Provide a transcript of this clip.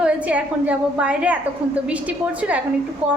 হয়েছে, এখন যাব বাইরে। এতক্ষণ তো বৃষ্টি পড়ছিল, এখন একটু কম।